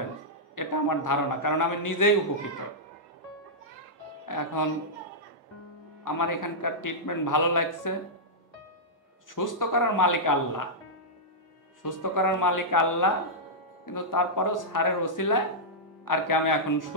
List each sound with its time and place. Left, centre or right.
0.6 s a man's voice: left
4.3 s speech: left
6.0 s a man's voice: left
9.3 s a man's voice: left
11.8 s a man's voice: left